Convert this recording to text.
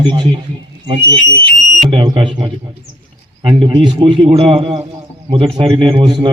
ఇచ్చి మంచిగా ఉండే అవకాశం ఉంది. అండ్ మీ స్కూల్కి కూడా మొదటిసారి నేను వస్తున్నాను.